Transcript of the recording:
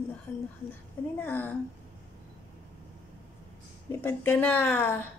Hala, hala, hala. Dali na. Lipad ka na.